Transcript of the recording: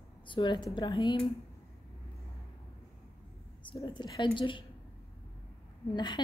سورة إبراهيم، سورة الحجر، النحل.